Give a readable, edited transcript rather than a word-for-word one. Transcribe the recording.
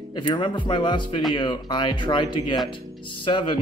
If you remember from my last video, I tried to get 7